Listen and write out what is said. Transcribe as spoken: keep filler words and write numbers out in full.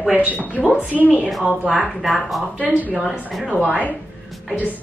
Which you won't see me in all black that often, to be honest. I don't know why. I just